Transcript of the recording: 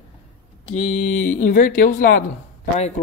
Que inverteu os lados, tá?